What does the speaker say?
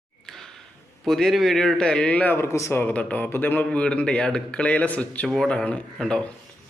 പുതിയൊരു വീഡിയോ ഇട്ട് എല്ലാവർക്കും സ്വാഗതം കേട്ടോ. അപ്പോൾ ഇത് നമ്മുടെ വീടിന്റെ അടുക്കളയിലെ സ്വിച്ച് ബോർഡാണ് കണ്ടോ.